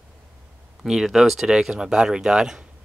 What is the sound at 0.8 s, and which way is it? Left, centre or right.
Speech, centre.